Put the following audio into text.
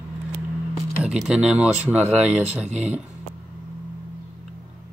Aquí tenemos unas rayas aquí.